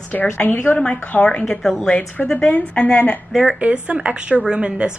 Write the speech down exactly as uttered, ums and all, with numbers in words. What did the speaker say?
Stairs. I need to go to my car and get the lids for the bins, and then there is some extra room in this